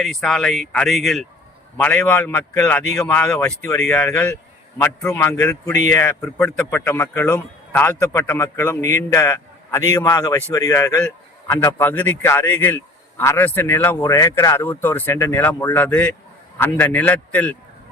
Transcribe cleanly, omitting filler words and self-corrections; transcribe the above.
சாலை அருகில் மலைவாழ் மக்கள் அதிகமாக வசித்து வருகிறார்கள். மற்றும் அங்கு இருக்கக்கூடிய பிற்படுத்தப்பட்ட மக்களும் தாழ்த்தப்பட்ட மக்களும் நீண்ட அதிகமாக வசித்து வருகிறார்கள். அந்த பகுதிக்கு அருகில் அரசு நிலம் 1 ஏக்கர் 61 சென்ட் நிலம் உள்ளது. அந்த நிலத்தில்